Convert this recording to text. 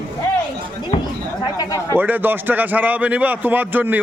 ওইটা 10 টাকা ছাড়া হবে নিবা তোমার জন্য।